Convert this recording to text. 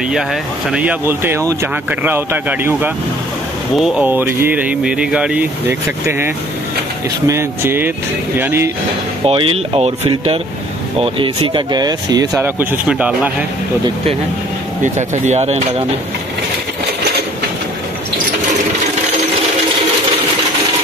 सनैया है, सनैया बोलते हो जहाँ कटरा होता है गाड़ियों का वो। और ये रही मेरी गाड़ी, देख सकते हैं इसमें जेत यानी ऑयल और फिल्टर और एसी का गैस, ये सारा कुछ इसमें डालना है। तो देखते हैं, ये चाचा जी आ रहे हैं लगाने।